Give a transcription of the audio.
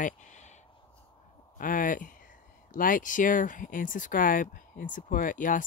All right. Like, share, and subscribe and support. Y'all.